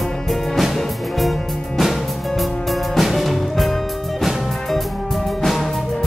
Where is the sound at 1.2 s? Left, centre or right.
Centre.